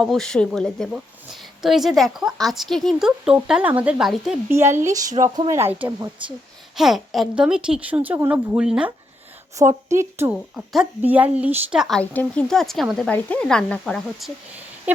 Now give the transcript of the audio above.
অবশ্যই বলে দেব। তো এই যে দেখো, আজকে কিন্তু টোটাল আমাদের বাড়িতে 42 রকমের আইটেম হচ্ছে। হ্যাঁ, একদমই ঠিক শুনছো, কোনো ভুল না। 42 অর্থাৎ 42টা আইটেম কিন্তু আজকে আমাদের বাড়িতে রান্না করা হচ্ছে।